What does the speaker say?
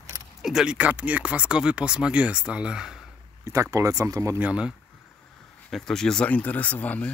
Delikatnie kwaskowy posmak jest, ale i tak polecam tą odmianę. Jak ktoś jest zainteresowany.